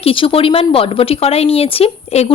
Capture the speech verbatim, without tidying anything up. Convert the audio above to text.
কিছু পরিমাণ বটবটি কড়াই নিয়েছি। এগুলো।